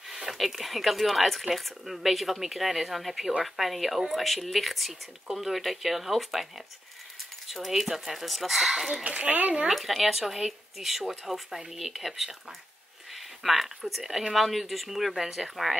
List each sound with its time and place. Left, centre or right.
0.1 s a sound: centre
0.4 s speech: centre
7.4 s speech: centre
9.0 s a child's voice: right
9.7 s speech: centre